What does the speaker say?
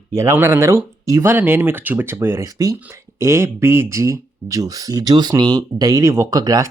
ఎలా ఉన్నారు అందరూ? ఇవాళ నేను మీకు చూపించబోయే recipe ABG juice. ఈ జ్యూస్ని డైలీ ఒక్క గ్లాస్.